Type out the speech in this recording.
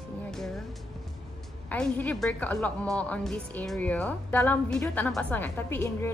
Sini ada. I usually break out a lot more on this area. Dalam video tak nampak sangat, tapi in real